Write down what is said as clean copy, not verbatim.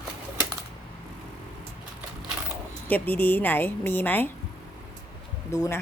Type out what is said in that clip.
เก็บดีๆ ไหน มีไหม ดูนะ